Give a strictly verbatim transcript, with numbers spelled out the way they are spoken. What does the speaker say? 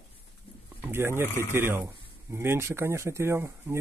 Биогнет я терял. Меньше, конечно, терял.